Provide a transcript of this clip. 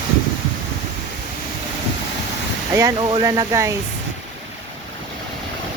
Ayan, uulan na guys.